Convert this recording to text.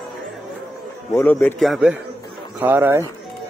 वो लोग बैठ के यहाँ पे खा रहा है।